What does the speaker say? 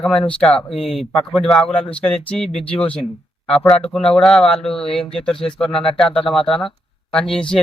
రకమైన ఉసుక ఈ పక్కపంటి వాగులలో ఉసుక తెచ్చి బ్రిడ్జి పోసింది. అప్పుడు అడ్డుకున్నా కూడా వాళ్ళు ఏం చేస్తారు చేసుకోరు అన్నట్టు అంతంత మాత్రాన పని చేసి.